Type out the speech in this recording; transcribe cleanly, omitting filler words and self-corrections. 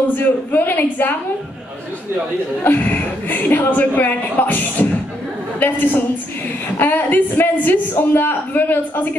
Zo voor een examen. Dat is niet alleen, hè? Ja, dat is ook waar. Maar sst, blijf tussen ons. Dus mijn zus, omdat bijvoorbeeld als ik